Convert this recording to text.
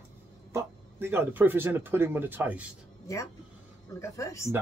But there you go, the proof is in the pudding with the taste. Yeah. Want to go first? No.